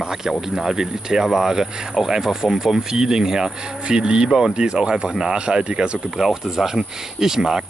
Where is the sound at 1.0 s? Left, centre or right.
Centre.